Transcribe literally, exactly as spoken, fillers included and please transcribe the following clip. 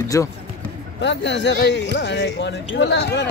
Video. Bakit na siya kay wala. Wala.